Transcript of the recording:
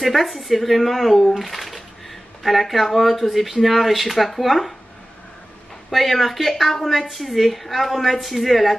Je sais pas si c'est vraiment à la carotte, aux épinards et je sais pas quoi. Ouais, il y a marqué aromatisé. Aromatisé à la